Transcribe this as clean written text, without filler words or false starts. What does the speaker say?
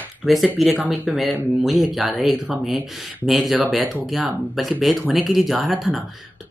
वैसे पीर कामिल पे मुझे एक याद है, एक दफ़ा मैं एक जगह बैत हो गया, बल्कि बैत होने के लिए जा रहा था ना, तो।